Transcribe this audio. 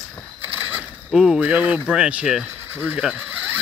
Ooh, we got a little branch here. What we got?